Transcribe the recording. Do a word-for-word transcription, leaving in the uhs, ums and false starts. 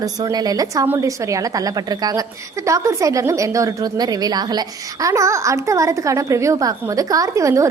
ஒரு சூழ்நிலையில சாமுண்டீஸ்வரியால தள்ளப்பட்டிருக்காங்க. So doctor சைட்ல இருந்தும் எந்த ஒரு ட்ரூத்துமே ரிவீல் ஆகல. ஆனா அடுத்த வாரத்துக்கான ப்ரிவியூ பார்க்கும்போது கார்த்தி வந்து ஒரு